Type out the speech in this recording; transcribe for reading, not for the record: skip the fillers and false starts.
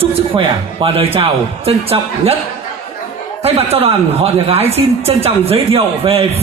Chúc sức khỏe và lời chào trân trọng nhất. Thay mặt cho đoàn họ nhà gái xin trân trọng giới thiệu về.